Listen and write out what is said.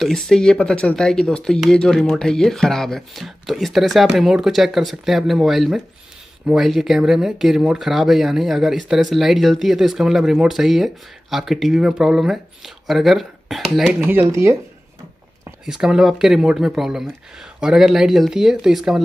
तो इससे ये पता चलता है कि दोस्तों ये जो रिमोट है ये ख़राब है। तो इस तरह से आप रिमोट को चेक कर सकते हैं अपने मोबाइल में, मोबाइल के कैमरे में कि रिमोट ख़राब है या नहीं। अगर इस तरह से लाइट जलती है तो इसका मतलब रिमोट सही है, आपके टीवी में प्रॉब्लम है। और अगर लाइट नहीं जलती है इसका मतलब आपके रिमोट में प्रॉब्लम है। और अगर लाइट जलती है तो इसका मतलब